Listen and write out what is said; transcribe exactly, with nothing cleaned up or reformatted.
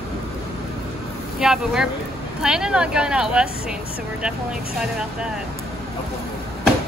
Yeah, but we're planning on going out west soon, so we're definitely excited about that.